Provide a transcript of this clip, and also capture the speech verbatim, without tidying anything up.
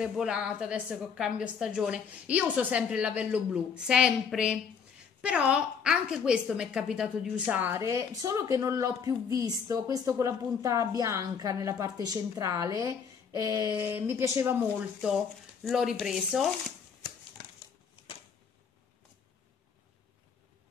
Volata adesso che cambio stagione. Io uso sempre il lavello blu, sempre, però anche questo mi è capitato di usare, solo che non l'ho più visto, questo con la punta bianca nella parte centrale, eh, mi piaceva molto, l'ho ripreso.